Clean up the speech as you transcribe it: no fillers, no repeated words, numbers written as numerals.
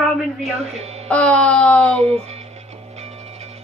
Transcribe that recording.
Throw him into the ocean. Oh.